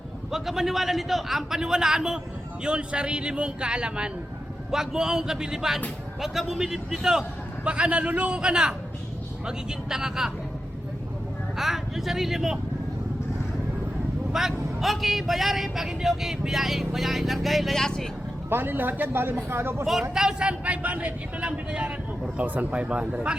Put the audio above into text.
Huwag ka maniwala nito. Ang paniwalaan mo, yung sarili mong kaalaman. Huwag mo akong kabiliban. Huwag ka bumilib dito. Baka naluloko ka na. Magiging tanga ka. Ha? Yung sarili mo. Pag okay, bayari. Pag hindi okay, biyahe, bayahe, largay, layasi. Bali lahat yan, bali magkano, boss? 4,500. Ito lang binayaran mo. 4,500. Pag